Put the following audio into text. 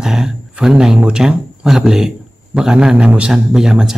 Thể phải nền màu trắng mới hợp lệ. Bức ảnh là nền màu xanh. Bây giờ mình sẽ.